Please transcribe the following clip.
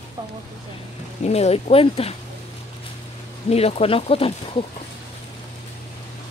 Ni me doy cuenta. Ni los conozco tampoco.